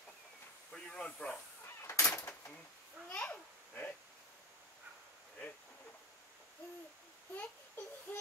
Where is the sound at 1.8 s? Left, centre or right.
Left.